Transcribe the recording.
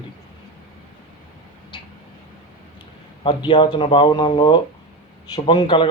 అధ్యాతన భావనలో శుభం.